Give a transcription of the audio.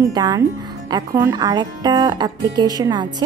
ডান। এখন আরেকটা অ্যাপ্লিকেশন আছে।